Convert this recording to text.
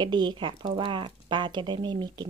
ก็ดีค่ะ เพราะว่าปลาจะได้ไม่มีกลิ่น